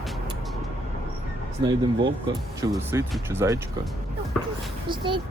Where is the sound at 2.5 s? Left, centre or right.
Centre.